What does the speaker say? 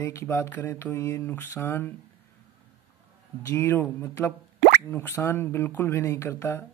की बात करें तो ये नुकसान जीरो, मतलब नुकसान बिल्कुल भी नहीं करता।